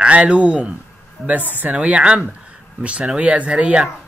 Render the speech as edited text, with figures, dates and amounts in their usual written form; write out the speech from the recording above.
علوم، بس ثانوية عامة مش ثانوية أزهرية.